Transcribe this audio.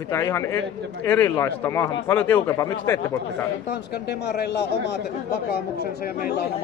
Pitää ihan erilaista maahan, paljon tiukempaa. Miksi te ette voi pitää? Tanskan demareilla on omat vakaumuksensa ja meillä on.